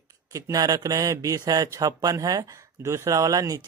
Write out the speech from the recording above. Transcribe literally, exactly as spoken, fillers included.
कितना रख रहे हैं, बीस है, छप्पन है, दूसरा वाला नीचे।